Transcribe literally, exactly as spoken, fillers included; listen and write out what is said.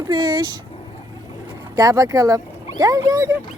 Köpüş. Gel bakalım. Gel gel gel.